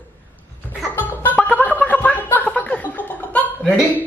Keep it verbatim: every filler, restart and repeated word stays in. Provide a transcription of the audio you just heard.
Ready?